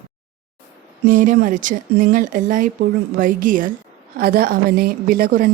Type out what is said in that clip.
നേരെ മറിച്ച് നിങ്ങൾ എല്ലായ്പ്പോഴും വൈകിയാൽ അത് അവനെ വിലകുറഞ്ഞ.